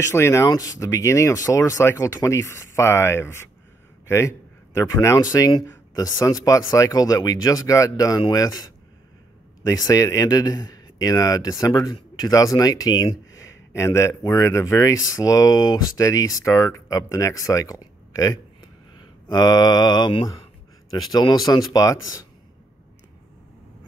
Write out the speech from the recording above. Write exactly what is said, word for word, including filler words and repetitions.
Officially announced the beginning of solar cycle twenty-five. Okay, they're pronouncing the sunspot cycle that we just got done with. They say it ended in uh, December two thousand nineteen, and that we're at a very slow, steady start of the next cycle. Okay, um, there's still no sunspots.